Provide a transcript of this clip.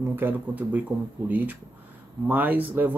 Não quero contribuir como político, mas levando.